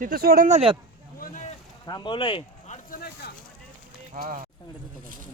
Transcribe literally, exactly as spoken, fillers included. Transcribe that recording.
तिथं सोडून झाल्यात. थांबवलंय.